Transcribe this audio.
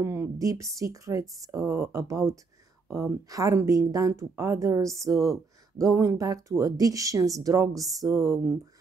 Deep secrets about harm being done to others, going back to addictions, drugs,